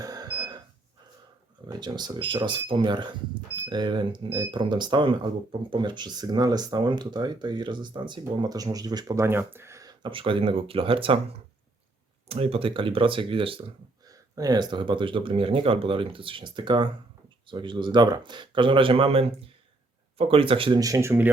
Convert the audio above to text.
Wejdziemy sobie jeszcze raz w pomiar prądem stałym albo pomiar przy sygnale stałym tutaj tej rezystancji, bo on ma też możliwość podania na przykład 1 kHz. No i po tej kalibracji, jak widać, to no nie jest to chyba dość dobry miernik, albo dalej mi tu coś nie styka. Są jakieś luzy. Dobra, w każdym razie mamy w okolicach 70 mA.